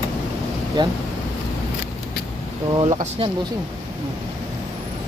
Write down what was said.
Yan. So lakas niyan, bossing.